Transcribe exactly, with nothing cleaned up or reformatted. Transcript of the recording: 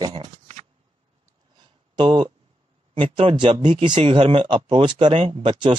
हैं। तो मित्रों, जब भी किसी के घर में अप्रोच करें, बच्चों।